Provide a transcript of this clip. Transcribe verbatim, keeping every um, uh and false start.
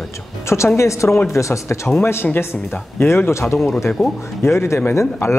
초창기에 스트롱홀드를 썼을 때 정말 신기했습니다. 예열도 자동으로 되고 예열이 되면은 알람